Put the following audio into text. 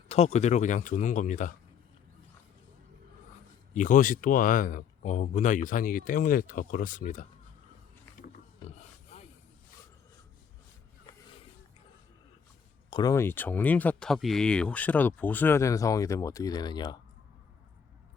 터 그대로 그냥 두는 겁니다. 이것이 또한 문화유산이기 때문에 더 그렇습니다. 그러면 이 정림사탑이 혹시라도 보수해야 되는 상황이 되면 어떻게 되느냐?